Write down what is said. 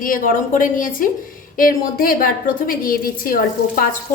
দিয়ে গরম করে নিয়েছি। এর মধ্যে এবার প্রথমে দিয়ে দিচ্ছি অল্প পাঁচ।